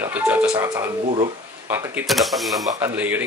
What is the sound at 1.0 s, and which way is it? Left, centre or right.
Speech, right.